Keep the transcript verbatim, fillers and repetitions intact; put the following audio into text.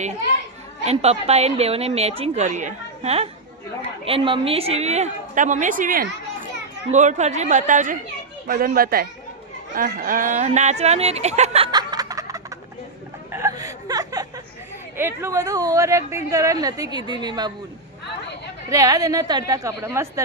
N પપ્પા એને બેવને matching કરીએ. હા, એન મમ્મીએ સીવીએ, તાર મમ્મીએ સીવીએ ને? ગોળ ફરજે, બતાવજે બધાને, બતાય. હા, નાચવાનું એક એટલું બધું ઓવર એક્ટિંગ કરે નથી કીધી મેં બાબુન. રહેવા દે, ના તડતા કપડા મસ્ત.